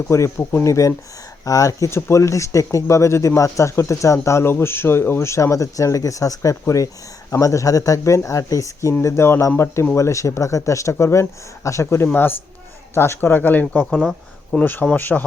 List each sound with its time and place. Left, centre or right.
0.1 s speech: left
13.9 s speech: centre
14.6 s speech: left